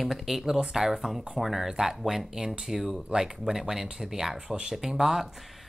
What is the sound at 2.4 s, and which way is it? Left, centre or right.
Speech, centre.